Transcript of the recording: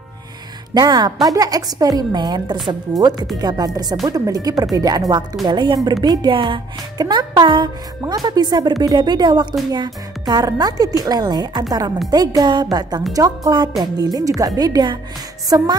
Nah, pada eksperimen tersebut, ketiga bahan tersebut memiliki perbedaan waktu leleh yang berbeda. Kenapa? Mengapa bisa berbeda-beda waktunya? Karena titik leleh antara mentega, batang coklat, dan lilin juga beda.